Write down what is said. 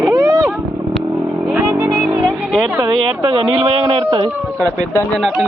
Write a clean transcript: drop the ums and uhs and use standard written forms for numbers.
ఏడుతుంది ఏడుతుంది, నీళ్ళు పోయంగానే ఏడుతుంది. ఇక్కడ పెద్ద అంజన్న అట్లనే.